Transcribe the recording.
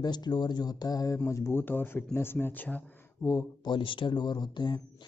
Best lower जो होता है मजबूत और फिटनेस में अच्छा, वो पॉलिस्टर लोअर होते हैं।